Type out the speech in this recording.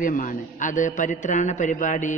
മാണ്. അത് പരിത്രാണ പരിപാടിയിൽ.